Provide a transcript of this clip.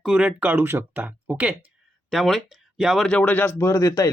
Accurate काढू शकता. Okay, त्यामुळे यावर जेवढं जास्त भर देता येईल.